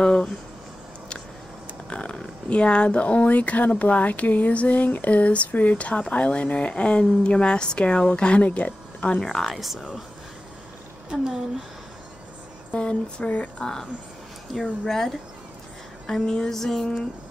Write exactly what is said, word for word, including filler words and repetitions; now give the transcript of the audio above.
Um, yeah, the only kind of black you're using is for your top eyeliner, and your mascara will kind of get on your eye, so. And then, and for um, your red, I'm using